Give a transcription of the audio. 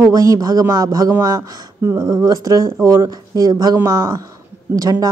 वहीं भगवा वस्त्र और भगवा झंडा।